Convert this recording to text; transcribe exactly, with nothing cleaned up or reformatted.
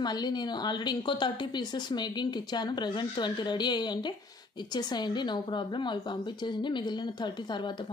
మళ్ళీ నేను ఆల్రెడీ ఇంకో థర్టీ పీసెస్ మేకింగ్కి ఇచ్చాను. Present twenty ready అయ్యాయి అంటే ఇచ్చేసేయండి, నో ప్రాబ్లం, అవి పంపించేసింది. మిగిలిన థర్టీ తర్వాత.